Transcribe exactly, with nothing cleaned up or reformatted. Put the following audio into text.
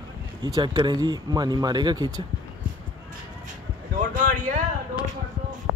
ये चेक करें जी, मानी मारेगा खिंच। डोर कहाँ आ रही है? डोर।